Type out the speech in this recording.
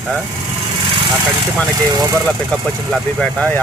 అక్కడి నుంచి మనకి ఊబర్లో పికప్ వచ్చింది లబ్బిపేట.